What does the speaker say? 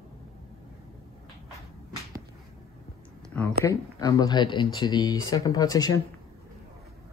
Okay, and we'll head into the second partition.